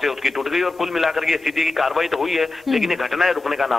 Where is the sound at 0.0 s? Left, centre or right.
Centre.